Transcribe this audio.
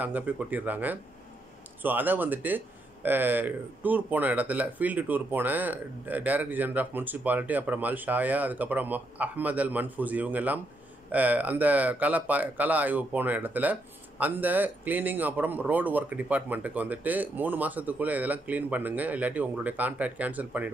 அங்கே போய் கொட்டிடுறாங்க. ஸோ அதை வந்துட்டு டூர் போன இடத்துல, ஃபீல்டு டூர் போன director general of municipality, அப்புறம் அல் ஷாயா, அதுக்கப்புறம் அஹ்மத் அல் மன்ஃபூஸ், இவங்கெல்லாம் அந்த கள ஆய்வு போன இடத்துல அந்த க்ளீனிங் அப்புறம் ரோடு ஒர்க் டிபார்ட்மெண்ட்டுக்கு வந்துட்டு 3 மாதத்துக்குள்ளே இதெல்லாம் க்ளீன் பண்ணுங்கள், இல்லாட்டி உங்களுடைய கான்ட்ராக்ட் கேன்சல் பண்ணிடுவோம்.